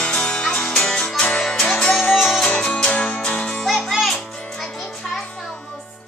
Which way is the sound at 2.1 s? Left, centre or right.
Centre.